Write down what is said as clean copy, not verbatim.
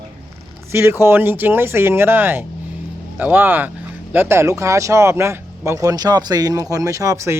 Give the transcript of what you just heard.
ซิลิโคนจริงๆไม่ซีลก็ได้ แต่ว่าแล้วแต่ลูกค้าชอบนะ บางคนชอบซีล บางคนไม่ชอบซี